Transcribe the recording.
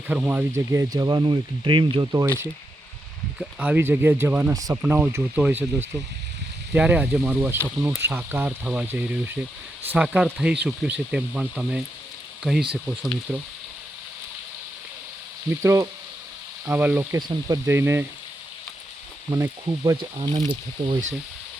ખરેખર હું આવી જગ્યાએ જવાનું એક ડ્રીમ જોતો હોય છે, એક આવી જગ્યાએ જવાના સપનાઓ જોતો હોય છે દોસ્તો. ત્યારે આજે મારું આ સપનું સાકાર થવા જઈ રહ્યું છે, સાકાર થઈ ચૂક્યું છે તેમ પણ તમે કહી શકો છો મિત્રો. મિત્રો, આવા લોકેશન પર જઈને મને ખૂબ જ આનંદ થતો હોય છે.